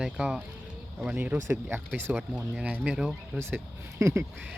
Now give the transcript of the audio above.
ก็ วันนี้รู้สึกอยากไปสวดมนต์ยังไงไม่รู้รู้สึก